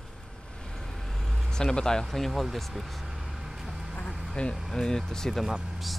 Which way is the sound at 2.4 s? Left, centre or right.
Centre.